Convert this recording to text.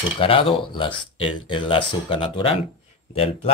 Azucarado, el azúcar natural del plátano.